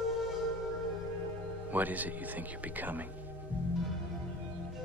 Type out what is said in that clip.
What is it you think you're becoming?